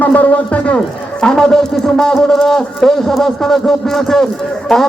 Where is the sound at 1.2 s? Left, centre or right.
Centre.